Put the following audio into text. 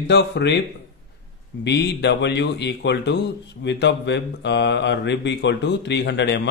Width of rib BW equal to width of web or rib equal to 300 mm.